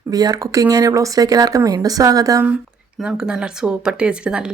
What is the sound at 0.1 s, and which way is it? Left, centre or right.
Speech, right.